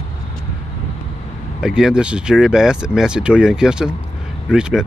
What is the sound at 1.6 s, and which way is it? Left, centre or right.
Speech, centre.